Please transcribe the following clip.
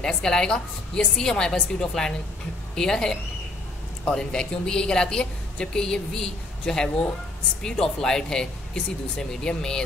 Index कहलाएगा। ये सी हमारे पास speed of light in air है और इन वैक्यूम भी यही कहलाती है, जबकि ये वी जो है वो speed of light है किसी दूसरे मीडियम में।